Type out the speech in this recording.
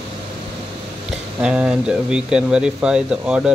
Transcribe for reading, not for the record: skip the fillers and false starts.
And we can verify the order.